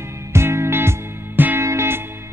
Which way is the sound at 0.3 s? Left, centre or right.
Right.